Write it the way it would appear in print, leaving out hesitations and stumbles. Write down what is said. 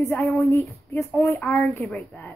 Because only iron can break that.